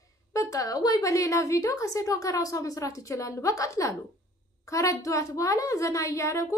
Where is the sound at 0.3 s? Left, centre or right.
Left.